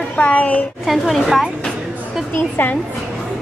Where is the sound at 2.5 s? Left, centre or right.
Left.